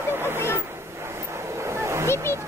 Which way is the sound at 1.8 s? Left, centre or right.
Right.